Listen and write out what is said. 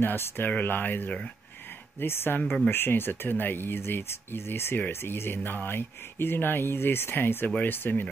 Sterilizer. This sample machine is a ToneDen EZ series, EZ9. EZ9, EZ10 is very similar.